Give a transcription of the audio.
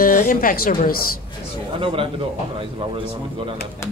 Impact Cerberus. I know, but I have to build Harmonize if I really wanted to go down that.